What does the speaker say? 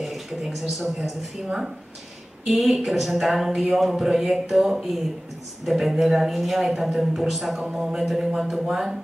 Que tienen que ser socias de CIMA, y que presentaran un guión, un proyecto, y depende de la línea, y tanto Impulsa como Mentoring One to One.